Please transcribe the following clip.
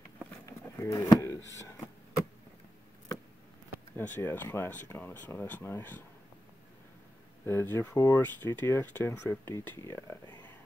Here it is. You see it has plastic on it, so that's nice. The GeForce GTX 1050 Ti.